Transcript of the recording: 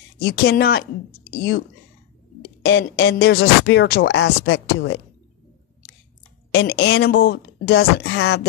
You cannot, and there's a spiritual aspect to it. An animal doesn't have the